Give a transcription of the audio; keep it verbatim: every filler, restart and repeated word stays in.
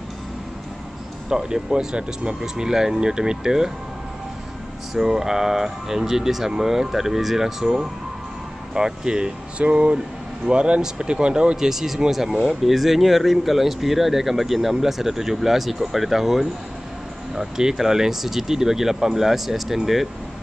Torque dia pun seratus sembilan puluh sembilan newton meter. So uh, engine dia sama, tak ada beza langsung. Ok, so luaran seperti korang tahu, chassis semua sama. Bezanya rim, kalau Inspira dia akan bagi enam belas atau tujuh belas ikut pada tahun. Ok, kalau Lancer G T dia bagi lapan belas as standard.